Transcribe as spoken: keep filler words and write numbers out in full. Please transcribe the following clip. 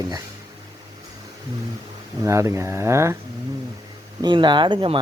ம். ஆடுங்க. நீ ஆடுங்கம்மா.